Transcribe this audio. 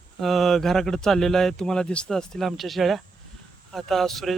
घराकडे चाललेलो आहे. तुम्हाला दिसत असतील आमच्या शेळ्या. आता सूर्य.